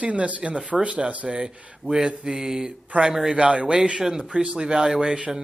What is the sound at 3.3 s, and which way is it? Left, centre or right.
Speech, right.